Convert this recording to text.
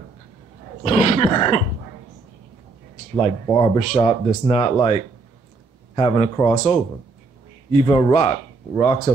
Like barbershop that's not like having a crossover. Even rock. Rock's a